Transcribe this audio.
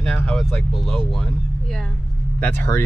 Now how it's like below 1? Yeah. That's hurting.